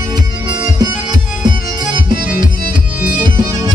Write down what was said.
(no speech)